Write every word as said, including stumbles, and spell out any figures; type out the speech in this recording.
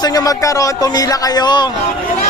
Gusto nyo magkaroon, pumila kayo.